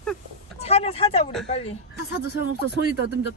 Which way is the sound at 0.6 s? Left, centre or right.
Centre.